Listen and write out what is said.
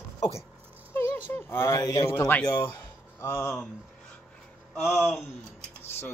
Okay. Oh, yeah, sure. All right, yo, what up, y'all? So.